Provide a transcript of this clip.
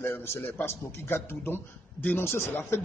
C'est les pasteurs qui gâtent tout. Donc, dénoncez cela, faites.